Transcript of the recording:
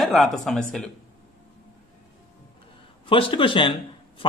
రాత సమస్యలు. First question,